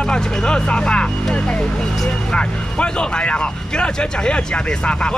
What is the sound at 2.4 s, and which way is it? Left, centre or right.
Speech, left.